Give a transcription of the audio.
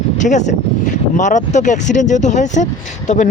ঠিক আছে, মারাত্মক অ্যাক্সিডেন্ট যেহেতু হয়েছে, তবে।